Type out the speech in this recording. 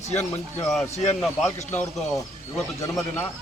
CN Balakrishna ಅವ್ರದ್ದು ಇವತ್ತು ಜನ್ಮದಿನ.